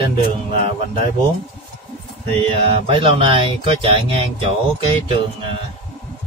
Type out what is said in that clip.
Trên đường là vành đai 4 thì bấy lâu nay có chạy ngang chỗ cái trường.